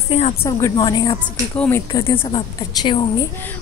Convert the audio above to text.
आप सब good morning आप सभी को। उम्मीद करती हूँ सब आप अच्छे होंगे।